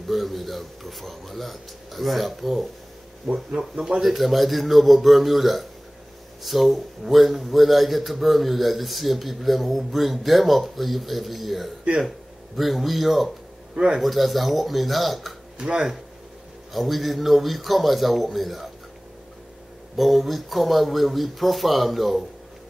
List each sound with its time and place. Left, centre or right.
0.0 s a man's voice: centre
3.5 s speech: centre
4.0 s a man's voice: centre
15.6 s speech: right
16.7 s a man's voice: centre
20.0 s a man's voice: centre